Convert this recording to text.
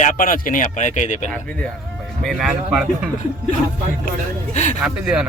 આપવાનો જ કે નહીં આપવાનો એ કહી દે પહેલા. આપી દેવાનું ભાઈ, મેં ના પાડતો, આપી દેવાનું.